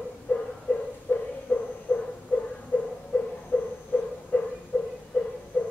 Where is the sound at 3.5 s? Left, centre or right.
Left.